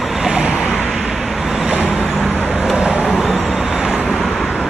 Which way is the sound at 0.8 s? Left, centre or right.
Centre.